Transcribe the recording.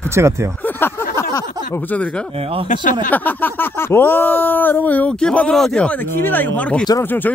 부채 같아요. 붙여드릴까요? 네, 아, 시원해. 와, 여러분 이거 킵하도록 할게요. 대박이다. 킵이다 이거 바로 킵. 자, 여러분 지금 저희.